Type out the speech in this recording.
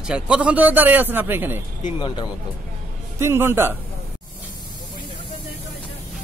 আচ্ছা, কতক্ষণ ধরে দাঁড়িয়ে আছেন আপনি এখানে? 3 ঘন্টার মতো। 3 ঘন্টা।